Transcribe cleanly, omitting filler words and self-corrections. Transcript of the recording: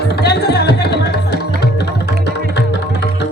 ज्यांचं झालं त्यांनी मागं.